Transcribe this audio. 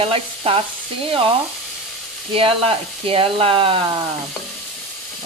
Ela está assim, ó, que ela.